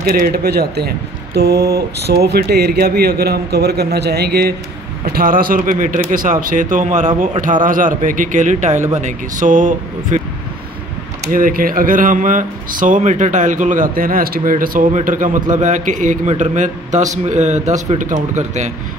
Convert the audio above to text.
के रेट पे जाते हैं तो 100 फीट एरिया भी अगर हम कवर करना चाहेंगे 1800 रुपये मीटर के हिसाब से, तो हमारा वो 18,000 रुपये की अकेली टाइल बनेगी 100 फीट। ये देखें, अगर हम 100 मीटर टाइल को लगाते हैं ना एस्टिमेट, 100 मीटर का मतलब है कि एक मीटर में 10 फीट काउंट करते हैं।